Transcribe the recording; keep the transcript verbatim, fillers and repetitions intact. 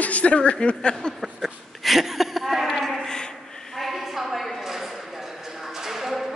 Just never remember. I, I can tell by your voice if you got it or not. They go.